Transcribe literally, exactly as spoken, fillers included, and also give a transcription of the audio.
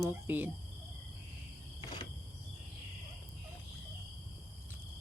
หมกปีน